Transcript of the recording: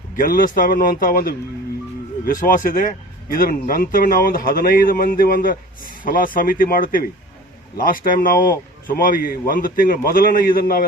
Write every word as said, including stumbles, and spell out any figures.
ಗೆಲ್ಲಿಸ್ತಾವೆ ಅನ್ನುವಂಥ ಒಂದು ವಿಶ್ವಾಸ ಇದೆ. ಇದರ ನಂತರ ನಾವೊಂದು ಹದಿನೈದು ಮಂದಿ ಒಂದು ಸಲಹಾ ಸಮಿತಿ ಮಾಡ್ತೀವಿ. ಲಾಸ್ಟ್ ಟೈಮ್ ನಾವು ಸುಮಾರು ಈ ಒಂದು ತಿಂಗಳ ಮೊದಲನೇ ಇದನ್ನು.